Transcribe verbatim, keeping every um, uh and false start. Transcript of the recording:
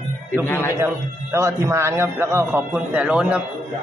ลูกพี่ครับแล้วก็ทีมงานครับ แล้วก็ขอบคุณเสี่ยโล้นครับ